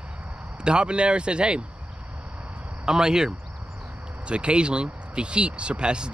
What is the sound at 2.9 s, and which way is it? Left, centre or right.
Speech, centre.